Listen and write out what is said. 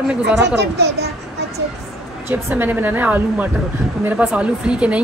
में गुजारा करो। चिप्स से मैंने बनाना है आलू मटर, तो मेरे पास आलू फ्री के नहीं।